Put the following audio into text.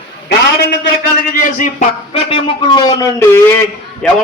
గాఢ నిద్ర కలిగజేసి పక్కటెముకల్లో నుండి.